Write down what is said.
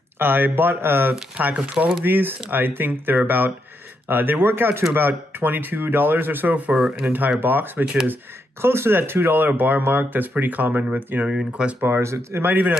I bought a pack of 12 of these. I think they're about, they work out to about $22 or so for an entire box, which is close to that $2 bar mark. That's pretty common with, you know, even Quest bars. It might even